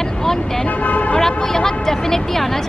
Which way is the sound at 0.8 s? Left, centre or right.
Left.